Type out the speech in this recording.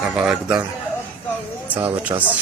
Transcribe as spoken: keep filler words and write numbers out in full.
Kawałek dalej. Cały czas.